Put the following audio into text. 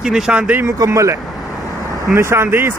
की निशानदेही मुकम्मल है, निशानदेही।